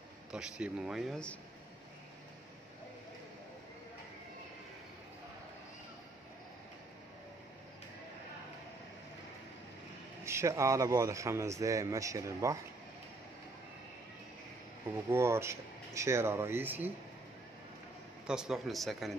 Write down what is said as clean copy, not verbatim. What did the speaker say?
تشطيب مميز. الشقة على بعد 5 دقايق ماشية للبحر، وبجوار شارع رئيسي، تصلح للسكن.